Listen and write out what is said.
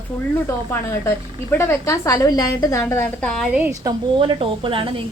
Full ടോപ്പാണ് കേട്ടോ. ഇവിടെ വെക്കാൻ സ്ഥലമില്ലായിട്ട് ദാണ്ട് ദാണ്ട് താഴെ ഇഷ്ടംപോലെ ടോപ്പുകളാണ്. നിങ്ങൾക്ക്.